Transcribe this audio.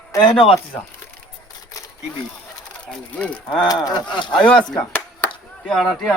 এই না বাতিজা। কি দি? হ্যাঁ, আয়ো আজকা। টিয়ারা টিয়া।